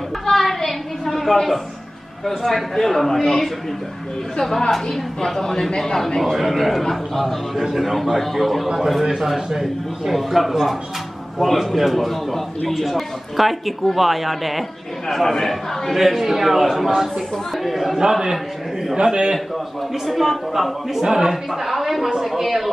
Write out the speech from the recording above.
Parempi. Kato. Kato se kellonaika, onko se mikä? Se on vähän infoa tommonen metalli. Silti ne on kaikki olkavaisia. Kato. Paljon kello nyt on? Kaikki kuvaa Jade. Lehdistötilaisuus. Jade, Jade. Missä pappa? Missä Jade. Pistä alemmas se kello.